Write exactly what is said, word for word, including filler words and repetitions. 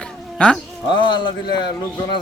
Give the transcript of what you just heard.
হ্যাঁ। হ্যাঁ, আল্লাহ দিলে লোকজন।